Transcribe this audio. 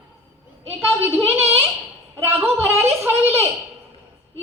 एका विधवेने राघव भरारीस हरविले.